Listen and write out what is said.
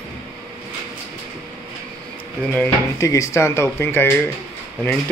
ಇದು ನನ್ನ ಹೆಂಡ್ತಿಗೆ ಇಷ್ಟ ಅಂತ ಉಪ್ಪಿನಕಾಯಿ. ನನ್ನ ಹೆಂಡ್ತಿ.